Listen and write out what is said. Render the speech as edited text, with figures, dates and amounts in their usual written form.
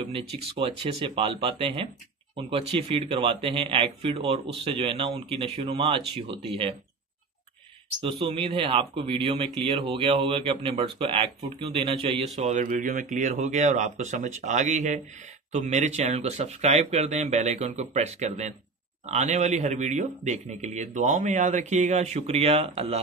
अपने चिक्स को अच्छे से पाल पाते हैं, उनको अच्छी फीड करवाते हैं, एग फीड, और उससे जो है ना उनकी नशोनुमा अच्छी होती है। दोस्तों उम्मीद है आपको वीडियो में क्लियर हो गया होगा कि अपने बर्ड्स को एग फूड क्यों देना चाहिए। सो अगर वीडियो में क्लियर हो गया और आपको समझ आ गई है तो मेरे चैनल को सब्सक्राइब कर दें, बेल आइकन को प्रेस कर दें आने वाली हर वीडियो देखने के लिए। दुआओं में याद रखिएगा। शुक्रिया। अल्लाह।